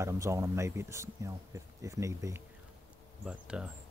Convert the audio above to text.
Items on them maybe, just, you know, if need be. But